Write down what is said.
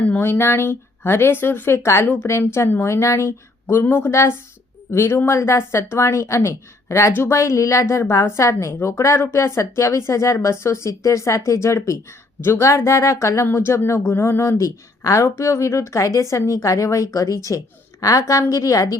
મોઈનાણી, હરેશ ઉર્ફે કાલુ પ્રેમચંદ મોઈનાણી, ગુરમુખદાસ વિરુમલદાસ સતવાણી અને રાજુભાઈ લીલાધર ભાવસારને રોકડા રૂપિયા 27,270 સાથે ઝડપી જુગારધારા કલમ મુજબનો ગુનો નોંધી આરોપીઓ વિરુદ્ધ કાયદેસરની કાર્યવાહી કરી છે. આ કામગીરી આદિ.